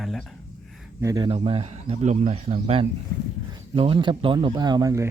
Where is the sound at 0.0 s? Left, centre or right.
Centre.